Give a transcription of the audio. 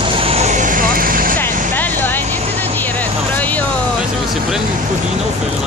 Cioè, bello, niente da dire, No, però io penso che se prendi il codino fai una